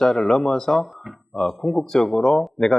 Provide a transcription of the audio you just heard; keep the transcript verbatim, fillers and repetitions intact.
숫자를 넘어서 어, 궁극적으로 내가